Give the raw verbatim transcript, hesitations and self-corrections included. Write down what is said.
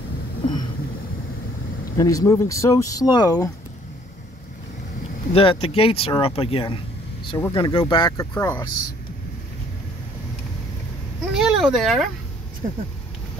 And he's moving so slow that the gates are up again. So we're gonna go back across. Hello there.